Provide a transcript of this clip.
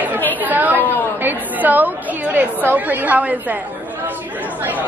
It's so cute. It's so pretty. How is it?